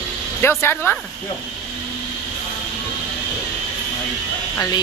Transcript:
Deu certo lá? Deu. Aí. Ali.